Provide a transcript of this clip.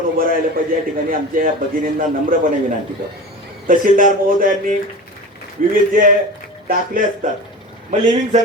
उभं राहिलं पाहिजे. या ठिकाणी आमच्या या भगिनींना नम्रपणे विनंती करतो. तहसीलदार महोदयांनी विविध जे दाखले असतात, मग लिव्हिंग.